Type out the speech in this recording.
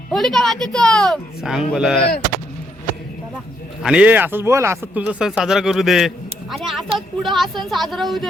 होलिका मातेचं. सांग बोला. आणि असंच बोल, असंच तुझा सण साजरा करू दे. आणि असंच पुढं हा सण साजरा होऊ दे.